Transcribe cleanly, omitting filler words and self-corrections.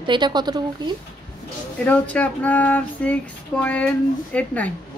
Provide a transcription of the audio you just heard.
তো এটা কতটুকু কি? এটা হচ্ছে আপনার 6.89।